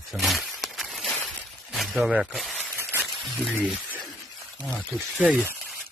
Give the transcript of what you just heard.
Це нам здалека. Дивіться. А, тут ще є.